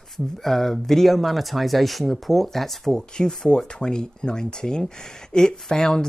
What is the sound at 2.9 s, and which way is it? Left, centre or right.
Speech, centre.